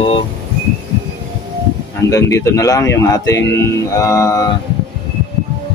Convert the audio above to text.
Hanggang dito na lang yung ating